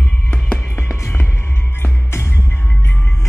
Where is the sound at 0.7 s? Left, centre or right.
Left.